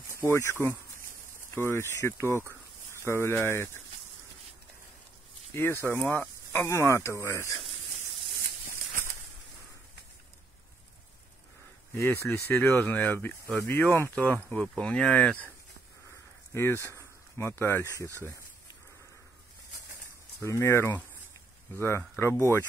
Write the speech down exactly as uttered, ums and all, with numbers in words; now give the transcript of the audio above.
Почку, то есть щиток вставляет и сама обматывает. Если серьезный объем, то выполняет из мотальщицы. К примеру, за рабочий.